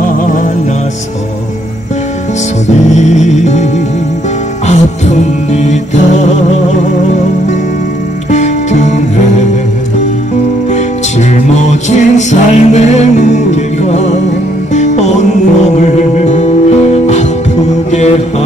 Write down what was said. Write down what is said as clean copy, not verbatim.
많아서 손이 아픕니다. 등에 짊어진 삶의 무게가 온몸을 아프게.